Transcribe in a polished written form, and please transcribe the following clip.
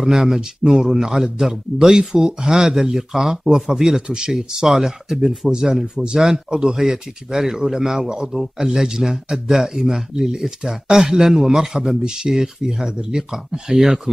برنامج نور على الدرب. ضيف هذا اللقاء هو فضيلة الشيخ صالح بن فوزان الفوزان، عضو هيئة كبار العلماء وعضو اللجنة الدائمة للإفتاء. أهلا ومرحبا بالشيخ في هذا اللقاء. حياكم.